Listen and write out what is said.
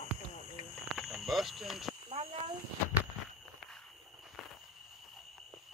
Combustion. My nose.